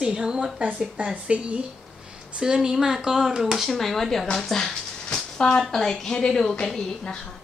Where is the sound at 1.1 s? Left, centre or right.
Right.